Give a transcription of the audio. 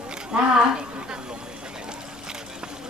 นะคะ